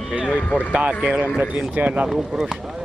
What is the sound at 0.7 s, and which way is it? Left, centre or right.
Speech, right.